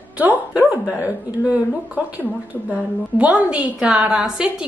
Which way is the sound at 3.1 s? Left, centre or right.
Centre.